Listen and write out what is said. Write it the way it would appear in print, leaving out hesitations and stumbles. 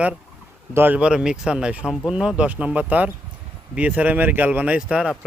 10-12 mixer নাই, সম্পূর্ণ 10 নম্বর তার, বিএসআরএমের গ্যালভানাইজ তার। আপনার।